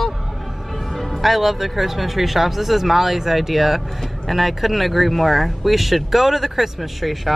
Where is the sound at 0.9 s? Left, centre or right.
Centre.